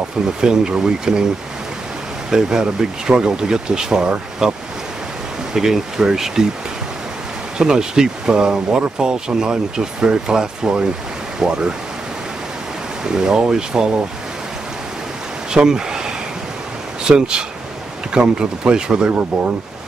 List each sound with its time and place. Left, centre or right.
0.4 s speech: centre
2.3 s speech: centre
5.5 s speech: centre
7.5 s speech: centre
13.1 s speech: centre
15.5 s a sound: centre
17.0 s speech: centre